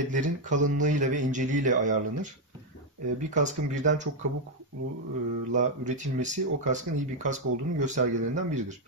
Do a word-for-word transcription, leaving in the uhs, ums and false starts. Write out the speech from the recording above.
Pedlerin kalınlığıyla ve inceliğiyle ayarlanır. Bir kaskın birden çok kabukla üretilmesi o kaskın iyi bir kask olduğunun göstergelerinden biridir.